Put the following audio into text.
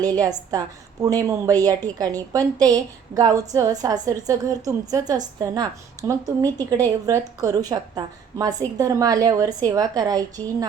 आलेले असता पुणे, मुंबई या ठिकाणी, पण ते गावचं सासरचं घर तुमचंच असतं ना, मग तुम्ही तिकडे व्रत करू शकता. मासिक धर्म आल्यावर सेवा करायची.